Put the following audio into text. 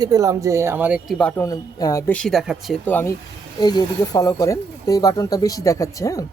পেলাম যে আমার একটি বাটন বেশি দেখাচ্ছে, তো আমি এই যে এদিকে ফলো করেন, তো এই বাটনটা বেশি দেখাচ্ছে। হ্যাঁ।